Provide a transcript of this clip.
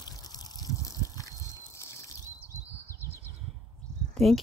Thank